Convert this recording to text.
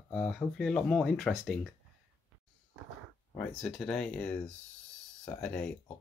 Hopefully a lot more interesting. Right, so today is Saturday,